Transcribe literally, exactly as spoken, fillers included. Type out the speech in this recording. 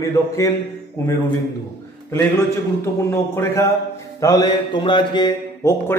দক্ষিণ কুমেরু বিন্দু। তাহলে এগুলো হচ্ছে গুরুত্বপূর্ণ অক্ষরেখা। তাহলে তোমরা আজকে অক্ষরে।